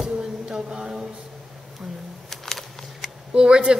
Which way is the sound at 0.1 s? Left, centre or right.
Centre.